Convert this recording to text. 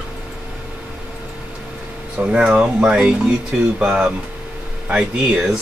So now my YouTube ID is.